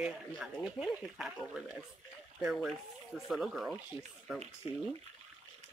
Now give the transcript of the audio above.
I'm having a panic attack over this. There was this little girl, she's about 2.